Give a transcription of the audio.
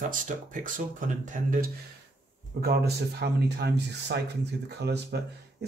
That stuck pixel, pun intended, regardless of how many times you're cycling through the colours, but